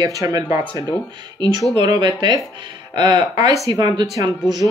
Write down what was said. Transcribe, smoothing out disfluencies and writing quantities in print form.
Եւ չեմ էլ բացելու։ Ինչու՞, որովհետեւ այս հիվանդության բուժումը։